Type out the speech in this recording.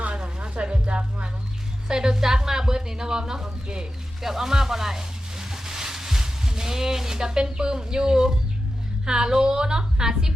ใส่รถจักรมาเนาะ ใส่รถจักรมาเบิดนี่นะบอบเนาะ โอเค เกือบเอามาบ่ได้ นี่ก็เป็นปื้มอยู่5 โลเนาะ50